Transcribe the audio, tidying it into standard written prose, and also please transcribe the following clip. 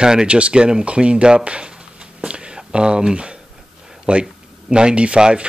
Kind of just get them cleaned up, like 95%